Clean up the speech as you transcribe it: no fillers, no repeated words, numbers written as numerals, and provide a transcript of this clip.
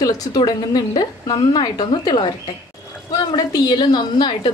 തിളച്ച് തുടങ്ങുന്നുണ്ട്. നന്നായിട്ടൊന്ന് തിള വരട്ടെ. അപ്പോൾ നമ്മുടെ തീയൽ നന്നായിട്ട്